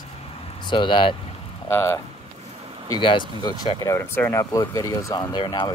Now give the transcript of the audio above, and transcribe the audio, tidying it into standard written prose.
so that you guys can go check it out. I'm starting to upload videos on there now.